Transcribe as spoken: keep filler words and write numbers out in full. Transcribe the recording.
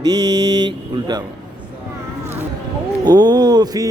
দি উল্টা। উফি।